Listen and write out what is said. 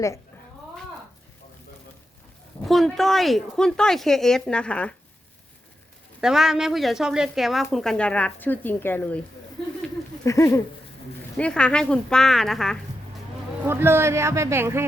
แหละ คุณต้อย คุณต้อย KS นะคะ แต่ว่าแม่ผู้ใหญ่ชอบเรียกแกว่าคุณกัญญารัตน์ชื่อจริงแกเลย นี่ค่ะให้คุณป้านะคะ หมดเลยเดี๋ยวเอาไปแบ่งให้